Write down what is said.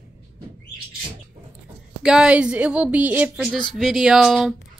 Guys, it will be it for this video.